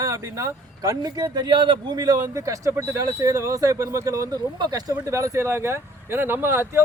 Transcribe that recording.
அப்படின்னா கண்ணுக்கே தெரியாத பூமியில வந்து கஷ்டப்பட்டு வேலை செய்யற விவசாய பெருமக்கள் வந்து ரொம்ப கஷ்டப்பட்டு வேலை செய்யறாங்க. ஏன்னா நம்ம.